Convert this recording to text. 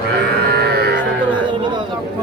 17,000 হলে দেওয়া যাবে।